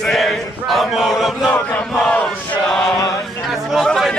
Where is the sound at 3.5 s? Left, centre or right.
Centre.